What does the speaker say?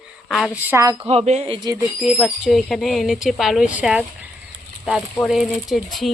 আর শাক হবে, এই যে দেখতেই পাচ্ছ এখানে এনেছে পালই শাক, তারপরে এনেছে।